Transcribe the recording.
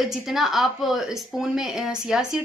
जितना आप स्पून में चिया सीड।